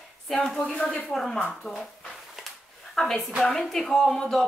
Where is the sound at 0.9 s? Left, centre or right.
Centre.